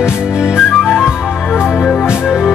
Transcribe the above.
(no speech)